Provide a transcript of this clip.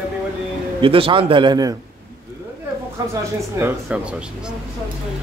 قداش عندها لهنا؟ فوق 25 سنة. فوق 25 سنة.